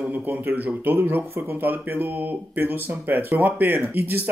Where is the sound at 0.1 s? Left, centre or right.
Right.